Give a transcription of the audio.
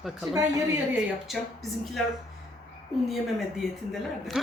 Bakalım. Şimdi ben yarı yarıya yapacağım. Bizimkiler un yememe diyetindeler de.